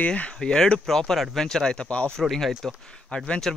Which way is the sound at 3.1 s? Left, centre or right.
Left.